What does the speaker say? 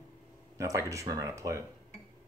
Now if I could just remember how to play it.